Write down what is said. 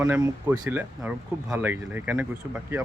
মানে মোক কৈছিলে আৰু খুব ভাল লাগিছিলে, সেইকাৰণে কৈছোঁ। বাকী।